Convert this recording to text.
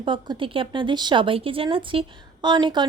পক্ষ থেকে আপনাদের সবাইকে জানাচ্ছি অনেক অনেক।